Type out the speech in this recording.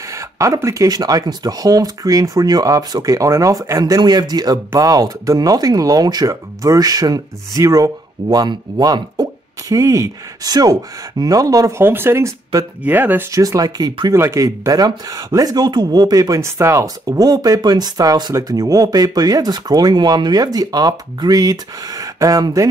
Add application icons to the home screen for new apps, okay, on and off. And then we have the about, the Nothing Launcher version 0.11. Okay, so not a lot of home settings, but yeah, that's just like a preview, like a beta. Let's go to wallpaper and styles. Wallpaper and styles, select a new wallpaper. We have the scrolling one, we have the up grid, and then